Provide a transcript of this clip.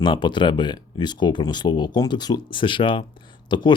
На потреби військово-промислового комплексу США. Також.